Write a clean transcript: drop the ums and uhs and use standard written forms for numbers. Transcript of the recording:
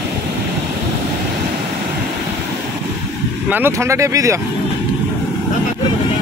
ମାନୁ, ଥଣ୍ଡା ଟିକେ ପିଇ ଦିଅ।